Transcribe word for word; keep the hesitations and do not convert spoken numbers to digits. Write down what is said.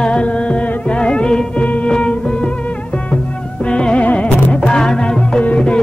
கலித்தீரு காண.